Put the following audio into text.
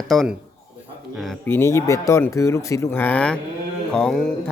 ต้น ปีนี้21ต้นคือลูกศิษย์ลูกหาของ